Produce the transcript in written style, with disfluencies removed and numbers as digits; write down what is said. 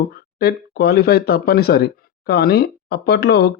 TET qualify తప్పనిసరి. కానీ అప్పట్లో.